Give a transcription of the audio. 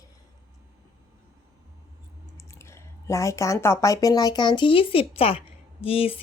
รายการต่อไปเป็นรายการที่ 20จ้ะ